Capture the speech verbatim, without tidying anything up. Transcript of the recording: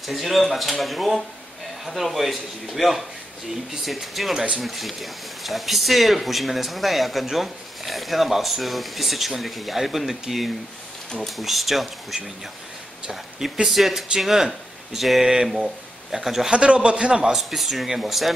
재질은 마찬가지로 hard rubber의 재질이고요. 이제 이 piece의 특징을 말씀을 드릴게요. 자, piece를 보시면 상당히 약간 좀 테너 마우스피스 치고는 이렇게 얇은 느낌으로 보이시죠? 보시면요. 자, 이 piece의 특징은 이제 뭐 약간 좀 hard rubber 테너 마우스피스 중에 뭐 셀.